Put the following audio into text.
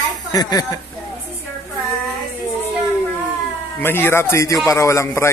This is your prize. This is your prize. Mahirap si Tiu para walang prize.